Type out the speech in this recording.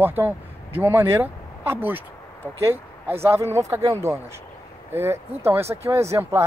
Cortam de uma maneira arbusto, tá ok? As árvores não vão ficar grandonas. Então, esse aqui é um exemplar.